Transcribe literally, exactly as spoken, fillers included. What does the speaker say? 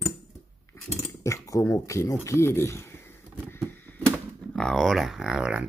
Es como que no quiere. Ahora, ahora.